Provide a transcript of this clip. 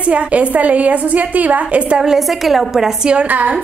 Esta ley asociativa establece que la operación AND